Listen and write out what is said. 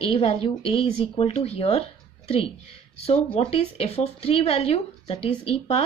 A value, a is equal to here 3. So what is f of 3 value? That is e power.